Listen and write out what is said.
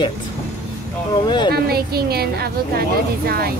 Oh man. I'm making an avocado design.